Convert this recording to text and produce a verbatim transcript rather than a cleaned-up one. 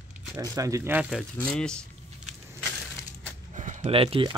Dan selanjutnya ada jenis Lady.